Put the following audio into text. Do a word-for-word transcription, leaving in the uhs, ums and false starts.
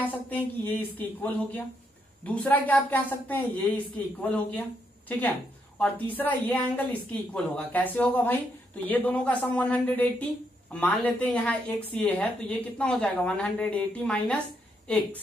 सकते हैं कि ये इसके इक्वल हो गया। दूसरा क्या आप कह सकते हैं, ये इसके इक्वल हो गया, ठीक है। और तीसरा ये एंगल इसके इक्वल होगा। कैसे होगा भाई, तो ये दोनों का सम एक सौ अस्सी, मान लेते हैं यहाँ एक्स ये है तो ये कितना हो जाएगा एक सौ अस्सी माइनस एक्स।